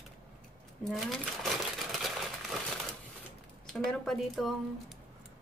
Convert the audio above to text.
Na. So, meron pa ditong